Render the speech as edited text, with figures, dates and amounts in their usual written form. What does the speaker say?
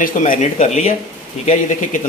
इसको मैरिनेट कर लिया, ठीक है। ये देखिए कितना।